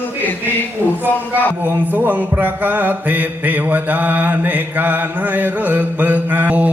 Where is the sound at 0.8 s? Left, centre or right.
Right.